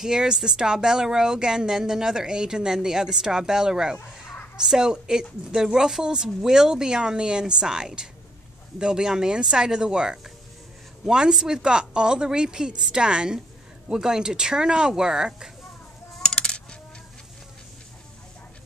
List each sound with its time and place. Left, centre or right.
0.0 s speech: centre
16.3 s coin: centre